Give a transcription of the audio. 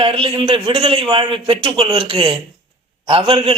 அருளுகின்ற விடுதலை வாழ்வை பெற்றுக்கொள்வதற்கு அவர்கள்.